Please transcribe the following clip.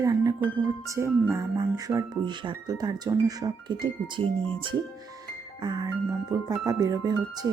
রান্না করব হচ্ছে মাংস আর পুঁই শাক, তো তার জন্য সব কেটে গুছিয়ে নিয়েছি। আর মমপুর পাপা বেরোবে হচ্ছে।